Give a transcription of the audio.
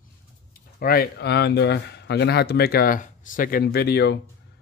All right, and I'm gonna have to make a second video.